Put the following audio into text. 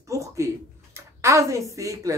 Por quê? As encíclias,